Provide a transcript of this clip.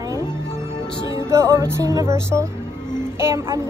To go over to Universal, and I'm